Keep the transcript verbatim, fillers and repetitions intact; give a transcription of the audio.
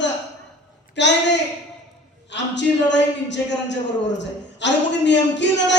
काय नाही, आमची लढाई मिंचेकरांच्या बरोबरच आहे. अरे मग नेमकी लढाई.